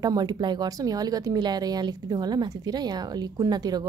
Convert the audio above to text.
Multiply गर्छौँ। यहाँ अलिकति मिलाएर यहाँ लेखिदिनु होला माथितिर, यहाँ अलिक कुन्नातिर।